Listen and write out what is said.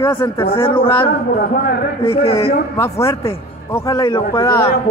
Ibas en tercer lugar, dije, va fuerte, ojalá y lo pueda.